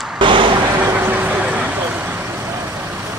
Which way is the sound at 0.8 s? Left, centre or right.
Right.